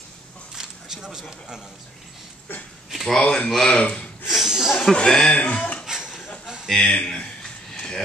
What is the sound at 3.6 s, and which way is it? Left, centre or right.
Speech, centre.